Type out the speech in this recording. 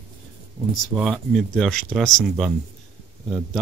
Und zwar mit der Straßenbahn.